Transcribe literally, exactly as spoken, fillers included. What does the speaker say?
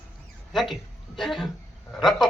ಯಾಕೆ ಯಾಕೆ ರಪ್ಪ.